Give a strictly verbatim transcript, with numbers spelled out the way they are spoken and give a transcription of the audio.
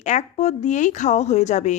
এক পদ দিয়েই খাওয়া হয়ে যাবে।